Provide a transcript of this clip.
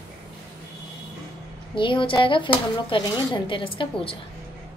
ये हो जाएगा, फिर हम लोग करेंगे धनतेरस का पूजा।